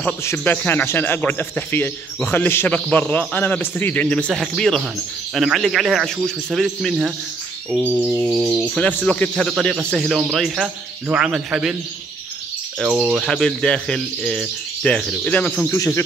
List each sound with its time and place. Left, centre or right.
0.4 s a man's voice: left
4.3 s a man's voice: centre
7.8 s speech: centre
8.7 s a man's voice: centre
12.8 s speech: centre
13.2 s speech: centre
15.2 s a man's voice: centre
15.7 s speech: left